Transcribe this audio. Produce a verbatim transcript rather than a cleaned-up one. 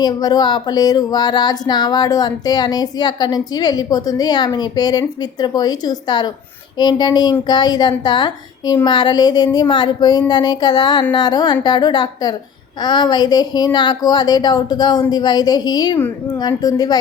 ఎవ్వరూ ఆపలేరు. వా రాజ్ నావాడు అంతే అనేసి అక్కడి నుంచి వెళ్ళిపోతుంది యామిని. పేరెంట్స్ బిత్తరపోయి చూస్తారు. ఏంటండి ఇంకా ఇదంతా మారలేదేంది, మారిపోయిందనే కదా అన్నారు అంటాడు డాక్టర్. వైదేహి నాకు అదే డౌట్గా ఉంది వైదేహి అంటుంది.